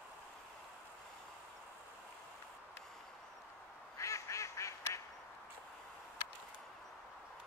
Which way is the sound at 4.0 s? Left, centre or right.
Left.